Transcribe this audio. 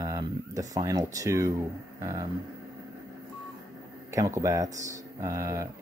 The final two chemical baths.